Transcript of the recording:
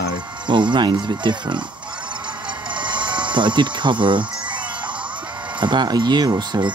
Well, rain is a bit different. But I did cover about a year or so.